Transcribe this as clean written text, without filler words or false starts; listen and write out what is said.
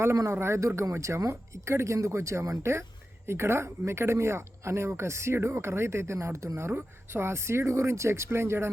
ఇవాళ మనం రాయదుర్గం వచ్చాము. ఇక్కడికి ఎందుకు వచ్చామంటే ఇక్కడ మెకడమియా అనే ఒక సీడ్ ఒక రైతు అయితే నాటుతున్నారు. సో ఆ సీడ్ గురించి ఎక్స్ప్లెయిన్ చేయడానికి.